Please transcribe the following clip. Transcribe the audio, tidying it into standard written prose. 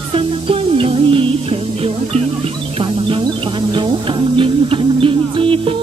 山关里长若短，烦恼烦恼，恨怨恨怨，自。